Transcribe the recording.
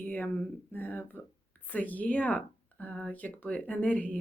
І це є якби енергії.